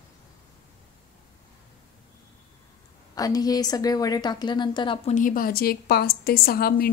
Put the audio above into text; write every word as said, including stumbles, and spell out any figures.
आणि हे सगळे वडे टाकल्यानंतर आपण ही भाजी एक पाच ते सहा मिनिट.